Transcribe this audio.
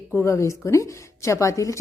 ఎక్కువగా వేసుకొని చపాతీలు.